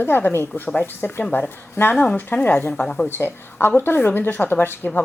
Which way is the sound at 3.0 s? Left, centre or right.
Left.